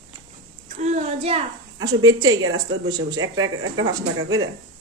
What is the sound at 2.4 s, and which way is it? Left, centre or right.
Speech, right.